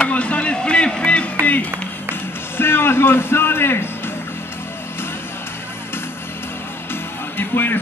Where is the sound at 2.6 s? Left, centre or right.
Left.